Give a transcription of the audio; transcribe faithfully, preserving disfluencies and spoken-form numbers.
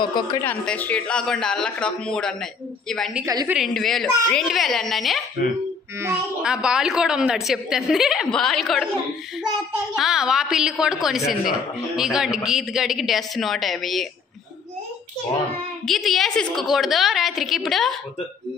ఒక్కొక్కటి అంతే స్ట్రీట్ లాగా అల్ల అక్కడ ఒక మూడు ఉన్నాయి. ఇవన్నీ కలిపి రెండు వేలు. రెండు వేలు అన్నానే. ఆ బాల్ కూడా ఉందట చెప్తుంది, బాల్ కూడా. వాపిల్లి కూడా కొనిసింది. ఇగోండి గీత్ గడికి డ్రెస్ నూట యాభై. గీత వేసేసుకోకూడదు రాత్రికి ఇప్పుడు.